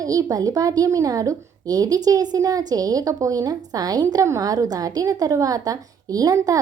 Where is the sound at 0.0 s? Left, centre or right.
Right.